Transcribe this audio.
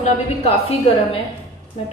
अभी भी काफ़ी गर्म है। मैं